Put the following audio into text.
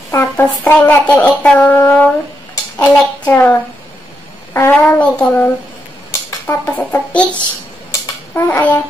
Tapos, try natin itong electro. Ah, may ganun. Tapos, ito peach. Ah, ayan.